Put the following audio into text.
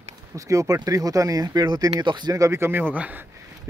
उसके ऊपर ट्री होता नहीं है, पेड़ होते नहीं है, तो ऑक्सीजन का भी कमी होगा।